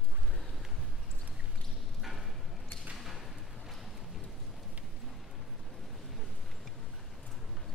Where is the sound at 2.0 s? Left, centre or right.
Centre.